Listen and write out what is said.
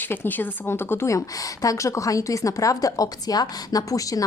Świetnie się ze sobą dogadują. Także, kochani, tu jest naprawdę opcja na pójście na